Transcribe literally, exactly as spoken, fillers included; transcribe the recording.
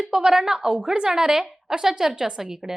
पवारांना अवघड जाणार आहे अशा चर्चा सगळीकडे.